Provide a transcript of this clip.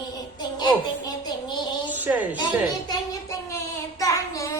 Tenge, tenge, tenge. Share, share. Tenge, tenge, tenge, tenge.